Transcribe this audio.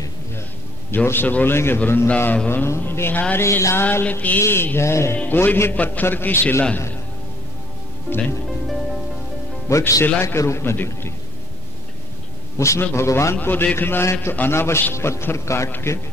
जोर से बोलेंगे वृंदावन बिहारी लाल की जय। कोई भी पत्थर की शिला है नहीं, वो एक शिला के रूप में दिखती। उसमें भगवान को देखना है तो अनावश्यक पत्थर काट के।